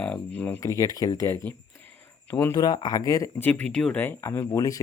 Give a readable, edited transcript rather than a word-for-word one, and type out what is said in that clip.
Cricket খেলতে আর কি। তো বন্ধুরা, আগের যে ভিডিওটায় আমি বলেছিলাম।